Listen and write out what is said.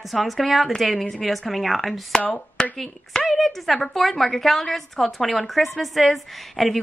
The song's coming out, the day the music video is coming out. I'm so freaking excited. December 4th, mark your calendars. It's called 21 Christmases. And if you